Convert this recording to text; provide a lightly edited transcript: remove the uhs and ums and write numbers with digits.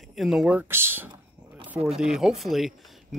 In the works for the hopefully